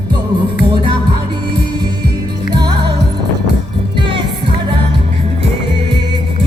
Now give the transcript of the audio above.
꽃보다 아름다운 내 사랑 그대.